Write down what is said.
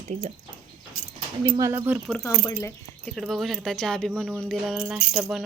तिचं. आणि मला भरपूर काम पडलं आहे. तिकडे बघू शकता, चहा बी बनवून दिला, नाश्ता बनवून.